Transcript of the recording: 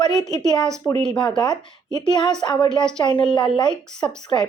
त्वरित इतिहास पुढील भागात. इतिहास आवडल्यास चॅनलला लाईक, सबस्क्राईब.